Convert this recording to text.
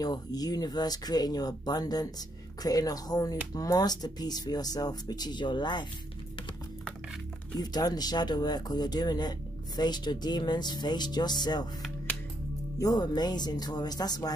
Your universe, creating your abundance, creating a whole new masterpiece for yourself, which is your life. You've done the shadow work, or you're doing it. Faced your demons, faced yourself. You're amazing, Taurus. That's why.